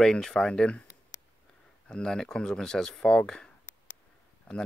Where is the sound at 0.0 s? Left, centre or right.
Centre.